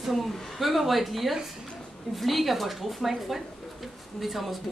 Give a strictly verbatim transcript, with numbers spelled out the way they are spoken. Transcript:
Zum Böhmerwald-Lied im Flieger ein paar Strophen eingefallen und jetzt haben wir es.